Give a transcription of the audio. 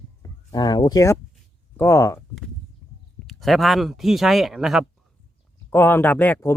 โอเคครับ ก็ สายพานที่ใช้นะครับ ก็อันดับแรกผม